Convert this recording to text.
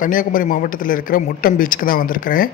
கன்னியாகுமரி மாவட்டத்தில் இருக்கிற முட்டம் பீச்சுக்கு தான் வந்திருக்கிறேன்.